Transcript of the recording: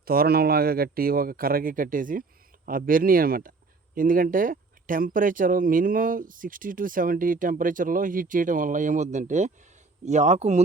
తోరణంలాగా కట్టి ఒక కర్రకి కట్టేసి ఆ బెర్నీ అనమాట. ఎందుకంటే temperature minimum 60 to 70 టెంపరేచర్లో heat చేయడం వల్ల ఏమవుతుందంటే ఈ ఆకు.